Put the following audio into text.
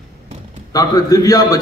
Dr. Divya.